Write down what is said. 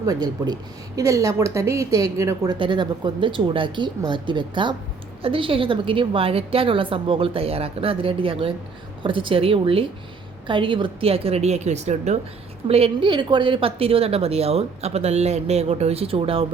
മഞ്ഞൾപ്പൊടി. ഇതെല്ലാം കൂടെ തന്നെ ഈ തേങ്ങയുടെ കൂടെ തന്നെ നമുക്കൊന്ന് ചൂടാക്കി മാറ്റി വെക്കാം. അതിനുശേഷം നമുക്കിനി വഴറ്റാനുള്ള സംഭവങ്ങൾ തയ്യാറാക്കണം. അതിനായിട്ട് ഞങ്ങൾ കുറച്ച് ചെറിയ ഉള്ളി കഴുകി വൃത്തിയാക്കി റെഡിയാക്കി വെച്ചിട്ടുണ്ട്. നമ്മൾ എണ്ണ എടുക്കുവാണെങ്കിൽ ഒരു 10-20 എണ്ണം മതിയാവും. അപ്പോൾ നല്ല എണ്ണ അങ്ങോട്ട് ഒഴിച്ച് ചൂടാവുമ്പോൾ.